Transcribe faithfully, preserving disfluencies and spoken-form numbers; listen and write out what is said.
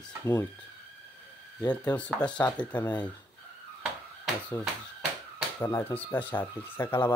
Muito. Gente, tem um superchat aí também. Nosso canal tem um superchat. Quem quiser colaborar.